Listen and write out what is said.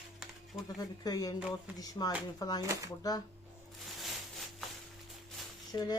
Burada tabii köy yerinde olsun diş macunu falan yok burada. Şöyle.